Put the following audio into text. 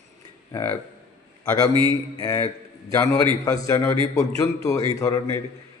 আগামী 1 জানুয়ারি পর্যন্ত এই ধরনের।